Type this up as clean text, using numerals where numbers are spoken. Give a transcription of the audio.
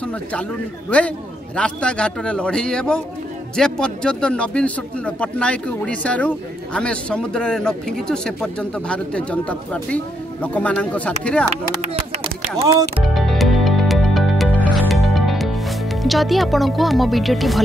ଚାଲୁ ରୁହେ, ରାସ୍ତାଘାଟରେ ଲଢ଼େଇ ହେବ। ଯେ ପର୍ଯ୍ୟନ୍ତ ନବୀନ ପଟ୍ଟନାୟକ ଓଡ଼ିଶାରୁ ଆମେ ସମୁଦ୍ରରେ ନ ଫିଙ୍ଗିଛୁ, ସେ ପର୍ଯ୍ୟନ୍ତ ଭାରତୀୟ ଜନତା ପାର୍ଟି ଲୋକମାନଙ୍କ ସାଥିରେ ଆନ୍ଦୋଳନ। ଯଦି ଆପଣଙ୍କୁ ଆମ ଭିଡ଼ିଓଟି ଭଲ।